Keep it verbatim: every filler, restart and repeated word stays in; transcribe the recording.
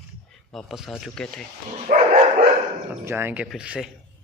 वापस आ चुके थे, अब जाएंगे फिर से।